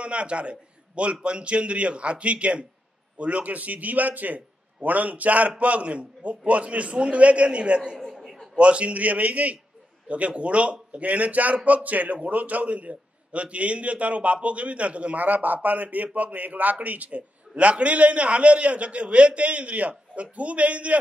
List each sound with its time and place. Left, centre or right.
0.0 s a man's voice: right
8.2 s a sound: centre
8.5 s a man's voice: right